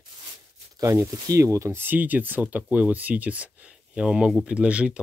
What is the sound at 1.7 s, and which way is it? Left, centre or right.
Speech, right.